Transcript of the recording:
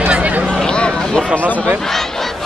دور قناصة فين؟